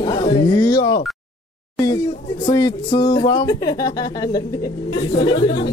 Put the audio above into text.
いや、3、2、1。なんで？